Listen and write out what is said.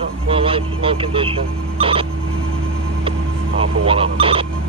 Light smoke condition. Alpha 1 up.